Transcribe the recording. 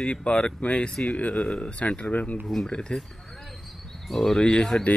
इसी पार्क में, इसी सेंटर में हम घूम रहे थे और ये है।